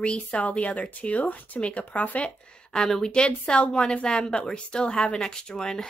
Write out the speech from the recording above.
Resell the other two to make a profit. And we did sell one of them, but we still have an extra one.